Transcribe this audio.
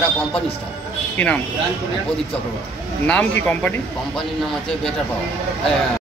Company staff. কি নাম? প্রদীপ চক্রবর্তী। নাম কি কোম্পানি? কোম্পানির নাম হচ্ছে বেটার পাওয়ার। হ্যাঁ।